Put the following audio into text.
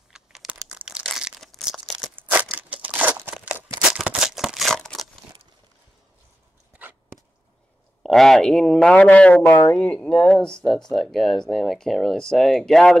Imanol Marinez, that's that guy's name I can't really say. Gavin